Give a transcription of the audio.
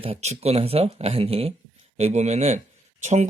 다 죽고 나서? 아니. 여기 보면은.